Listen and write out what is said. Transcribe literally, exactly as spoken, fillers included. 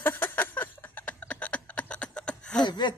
Vai ver.